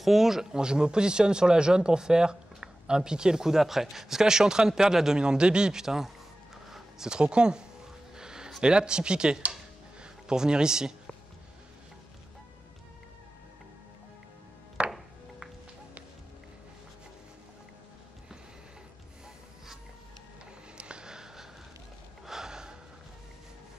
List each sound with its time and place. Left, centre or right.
0.0 s a man's voice: centre
14.8 s music: centre
20.7 s a sound: right
22.2 s gasp: centre